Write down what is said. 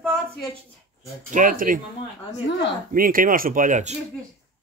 Pali svijećice. 4. Minka, imaš upaljač? Bjež, bjež.